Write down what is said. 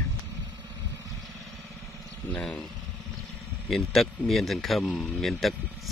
ហ្នឹងមានទឹកមានសង្ឃឹមមានទឹក។